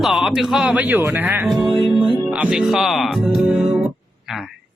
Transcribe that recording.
ต่อ optical ไว้อยู่นะฮะ optical